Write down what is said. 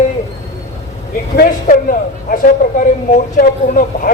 Request करणं, अशा प्रकारे मोर्चा पूर्ण भारत.